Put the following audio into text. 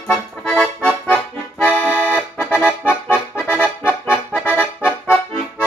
(no speech)